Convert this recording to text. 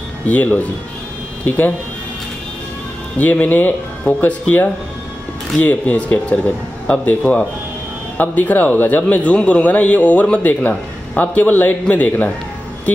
ये लो जी, ठीक है, ये मैंने फोकस किया, ये इमेज कैप्चर करी। अब देखो आप, अब दिख रहा होगा, जब मैं जूम करूँगा ना, ये ओवर मत देखना, आप केवल लाइट में देखना कि।